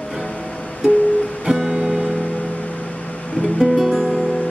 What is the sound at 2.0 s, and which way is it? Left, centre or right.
Music, left.